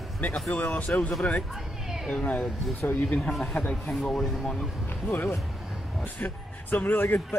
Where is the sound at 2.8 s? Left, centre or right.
Left.